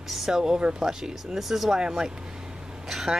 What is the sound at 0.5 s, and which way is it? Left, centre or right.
Speech, right.